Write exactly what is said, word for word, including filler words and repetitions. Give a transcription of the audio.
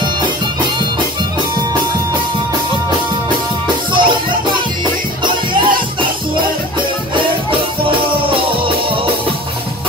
Soy hermanito y esta suerte me tocó.